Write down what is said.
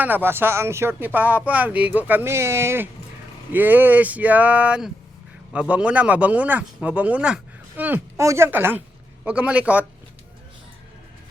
Nabasa ang short ni Papa. Ligo kami. Yes, yan. Mabango na, mabango na, mabango na. Oh, diyan ka lang. Huwag ka malikot.